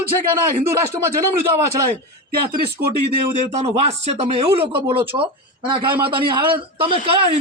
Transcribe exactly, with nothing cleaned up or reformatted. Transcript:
છે કે એના હિન્દુ રાષ્ટ્રમાં જન્મ લીધો આ વાછડાએ, તેત્રીસ કોટી દેવ દેવતાનો વાસ છે. તમે એવું લોકો બોલો છો અને આ ગાય માતાની આવે તમે કયા?